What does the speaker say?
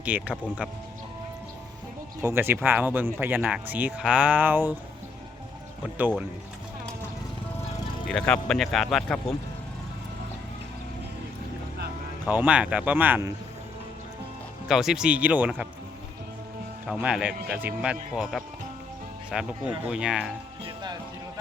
เกตครับผมครับ ผมกับสิพามาเบิงพญานาคสีขาว บนโตน นี่แหละครับบรรยากาศวัดครับผม เขามากับประมาณ94กิโลนะครับ เขามาแล้วกสิมาพอกับ ศาลพระภูมิปู่ย่า